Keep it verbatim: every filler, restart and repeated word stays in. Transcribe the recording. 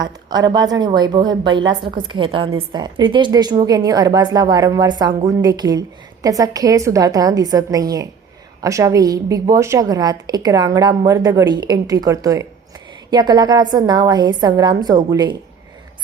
अरबाज आणि वैभव हे बैलासारखंच खेळताना दिसत आहेत. रितेश देशमुख यांनी अरबाजला वारंवार सांगून देखील त्याचा खेळ सुधारताना दिसत नाहीये. अशावेळी बिग बॉसच्या घरात एक रांगडा मर्दगडी एंट्री करतोय. या कलाकाराचं नाव आहे संग्राम चौगुले.